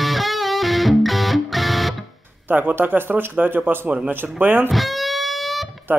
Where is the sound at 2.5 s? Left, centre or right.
Right.